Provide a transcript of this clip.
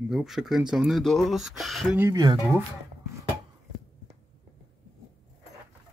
Był przykręcony do skrzyni biegów.